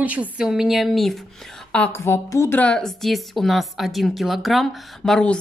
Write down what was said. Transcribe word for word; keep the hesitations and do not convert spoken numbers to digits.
Кончился у меня миф. Аквапудра. Здесь у нас один килограмм. Мороз.